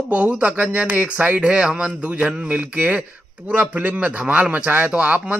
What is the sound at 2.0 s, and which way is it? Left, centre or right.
Speech, right.